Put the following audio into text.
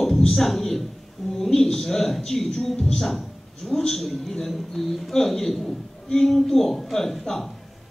不善业，五逆十恶，具诸不善。如此一人以恶业故，应堕恶道。